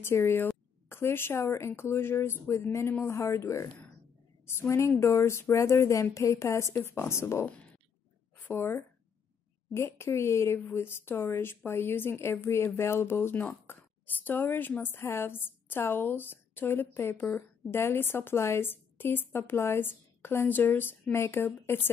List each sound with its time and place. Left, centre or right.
0.0 s a woman's voice: left